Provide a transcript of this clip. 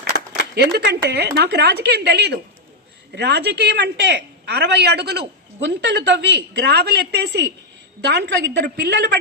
ఎందుకంటే నాకు రాజకీయం తెలీదు. రాజకీయం అంటే 60 అడుగులు గుంతలు తవ్వి గ్రావెలు ఎత్తేసి దాంట్లో ఇద్దరు పిల్లలు.